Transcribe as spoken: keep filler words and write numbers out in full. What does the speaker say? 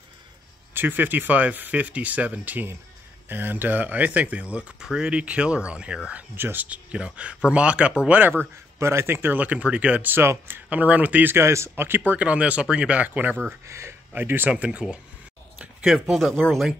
two fifty-five fifty seventeen. And uh, I think they look pretty killer on here, just, you know, for mock-up or whatever, but I think they're looking pretty good. So I'm gonna run with these guys. I'll keep working on this. I'll bring you back whenever I do something cool. Okay, I've pulled that lower link.